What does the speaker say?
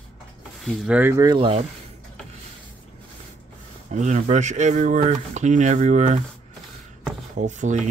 He's very, very loud. I'm just gonna brush everywhere, clean everywhere. Hopefully,